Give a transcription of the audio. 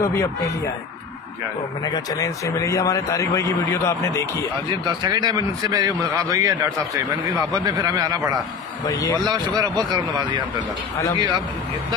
भी अपने लिए आए, तो मैंने कहा चलें इनसे मिले। ये हमारे तारिक भाई की वीडियो तो आपने देखी है। जी, 10 सेकंड टाइम इनसे मेरी मुलाकात हुई है डॉक्टर साहब से, मैंने मोहब्बत में फिर हमें आना पड़ा। भाई ये अल्लाह का शुक्र है, बहुत करम नवाजी है अल्हम्दुलिल्लाह। अब इतना।